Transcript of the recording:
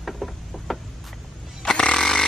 (no speech)